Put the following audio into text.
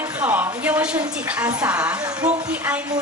ของเยาวชนจิตอาสาวง PI.